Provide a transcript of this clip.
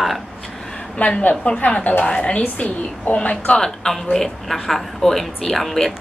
มันแบบค่อนข้างอันตราย อันนี้สี Oh my god I'm wet นะคะ OMG I'm wet.